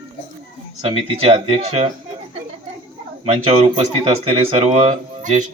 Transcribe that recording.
समितीचे अध्यक्ष, मंचावर उपस्थित असलेले सर्व ज्येष्ठ.